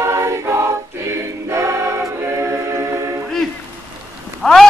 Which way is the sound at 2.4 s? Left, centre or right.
Right.